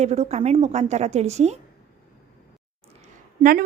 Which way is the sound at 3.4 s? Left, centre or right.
Right.